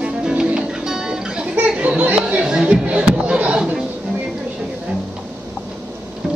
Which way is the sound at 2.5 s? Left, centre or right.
Centre.